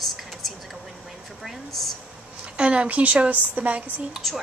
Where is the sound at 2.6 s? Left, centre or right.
Right.